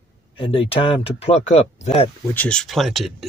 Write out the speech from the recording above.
and a time to pluck up that which is planted.